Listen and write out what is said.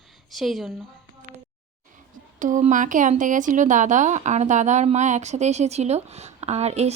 সেই জন্য। তো মাকে আনতে গেছিলো দাদা, আর দাদা আর মা একসাথে এসেছিলো। আর এসে।